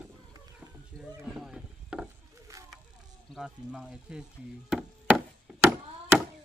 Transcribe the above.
Nqa xi mas es thiaj tsis.